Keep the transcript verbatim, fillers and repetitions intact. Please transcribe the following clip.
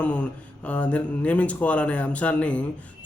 నియమించుకోవాలనే అంశాన్ని.